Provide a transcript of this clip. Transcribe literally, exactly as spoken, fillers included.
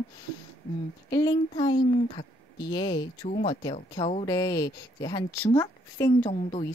음, 힐링 타임 갖기에 좋은 것 같아요. 겨울에 이제 한 중학생 정도.